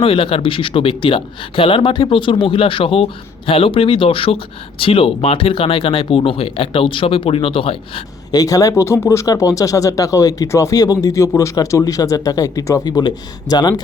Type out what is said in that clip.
এলাকার বিশিষ্ট ব্যক্তিরা। খেলার মাঠে প্রচুর মহিলা সহ হ্যালোপ্রেমী দর্শক ছিল। মাঠের কানায় কানায় পূর্ণ হয়ে একটা উৎসবে পরিণত হয়। এই খেলায় প্রথম পুরস্কার 50,000 টাকা ও একটি ট্রফি এবং দ্বিতীয় পুরস্কার 40,000 টাকা একটি ট্রফি বলে জানান।